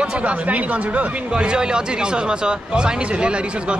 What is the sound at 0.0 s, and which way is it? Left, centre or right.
Speech, right.